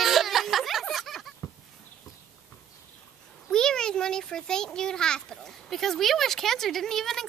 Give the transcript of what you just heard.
We raise money for St. Jude Hospital. Because we wish cancer didn't even exist.